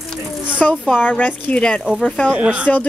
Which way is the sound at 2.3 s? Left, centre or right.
Centre.